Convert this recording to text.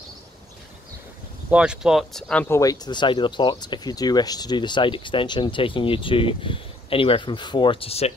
Large plot, ample weight to the side of the plot if you do wish to do the side extension, taking you to anywhere from 4 to 6